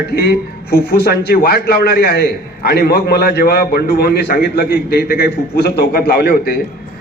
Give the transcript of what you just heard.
फुफ्फुसांची वाट लावणारी आहे. आणि मग मला जेव्हा बंडू भाऊंनी सांगितलं की ते काही फुफ्फुस चौकात लावले होते.